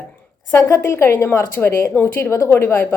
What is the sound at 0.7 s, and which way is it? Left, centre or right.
A woman's voice, left.